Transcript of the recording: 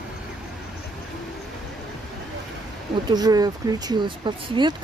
Вот уже включилась подсветка.